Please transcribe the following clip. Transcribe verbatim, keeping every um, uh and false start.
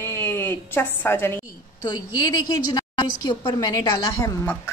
चस आ जानी। तो ये देखिए जनाब, इसके ऊपर मैंने डाला है मक्खन।